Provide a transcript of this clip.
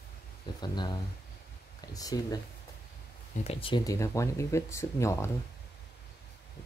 Về phần cạnh trên đây, cạnh trên thì nó có những cái vết xước nhỏ thôi.